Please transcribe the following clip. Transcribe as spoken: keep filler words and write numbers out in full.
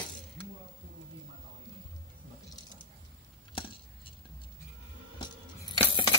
Dua puluh lima tahun ini sebagai tersangka.